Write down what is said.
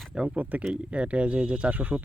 এবং প্রত্যেকেই এটা যে 470।